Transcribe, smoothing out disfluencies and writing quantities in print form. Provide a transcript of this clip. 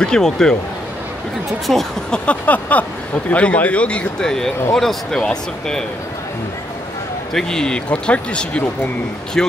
느낌 어때요? 느낌 좋죠. 아니 근데 어떻게 좀 많이 여기 그때 어렸을 때 왔을 때 되게 겉핥기 시기로 본 기억이.